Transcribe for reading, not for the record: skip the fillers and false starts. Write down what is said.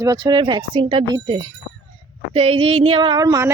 বছরের ভ্যাকসিনটা দিতে। তো এই যে নিয়ে আবার আমার মা।